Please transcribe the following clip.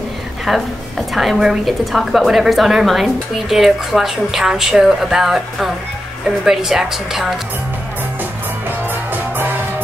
Have a time where we get to talk about whatever's on our mind. We did a classroom town show about everybody's acts and talents.